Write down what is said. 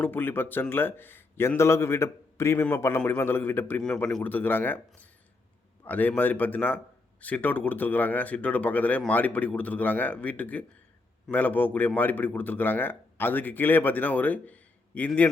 3.10 சென்டில் எந்த அளவுக்கு வீட்டை ப்ரீமியமாக பண்ண முடியுமோ அந்தளவுக்கு வீட்டை ப்ரீமியமாக பண்ணி கொடுத்துருக்குறாங்க. அதே மாதிரி பார்த்தீங்கன்னா சிட் அவுட் கொடுத்துருக்குறாங்க. சிட் அவுட் பக்கத்துலேயே மாடிப்படி கொடுத்துருக்குறாங்க. வீட்டுக்கு மேலே போகக்கூடிய மாடிப்படி கொடுத்துருக்குறாங்க. அதுக்கு கீழே பார்த்தீங்கன்னா ஒரு இந்தியன்.